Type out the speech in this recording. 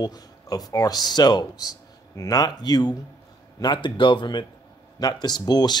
Of ourselves, not you, not the government, not this bullshit.